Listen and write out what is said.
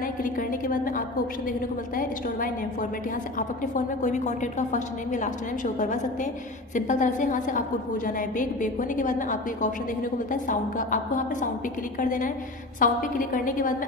Click करने के बाद में आपको ऑप्शन देखने को मिलता है store by name format. यहाँ से आप अपने फ़ोन में कोई भी कॉन्टैक्ट का फर्स्ट नेम या last name show करवा सकते हैं। सिंपल तरह से यहाँ से आपको हो जाना है बैक। बैक होने के बाद में आपको एक ऑप्शन देखने को मिलता है साउंड का, आपको यहाँ पे साउंड पे क्लिक कर देना है। साउंड पे क्लिक करने के बाद में।